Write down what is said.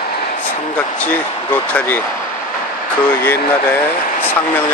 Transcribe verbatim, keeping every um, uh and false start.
삼각지 로타리, 그 옛날에 상명역.